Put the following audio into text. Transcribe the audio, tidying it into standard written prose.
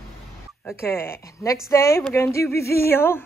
Okay, next day we're gonna do reveal.